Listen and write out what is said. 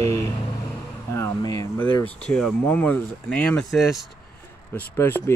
Oh man, but there was two of them. One was an amethyst. It was supposed to be